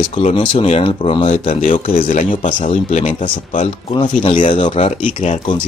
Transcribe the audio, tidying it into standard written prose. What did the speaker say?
Colonias se unirán al programa de tandeo que desde el año pasado implementa SAPAL con la finalidad de ahorrar y crear conciencia.